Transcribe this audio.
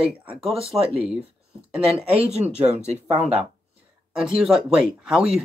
They got a slight leave, and then Agent Jonesey found out. And he was like, wait, how are you